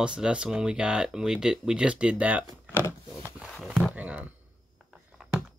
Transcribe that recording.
So that's the one we got, and we just did that. Oh, hang on.